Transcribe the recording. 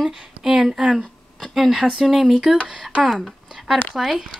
And Hatsune Miku out of clay.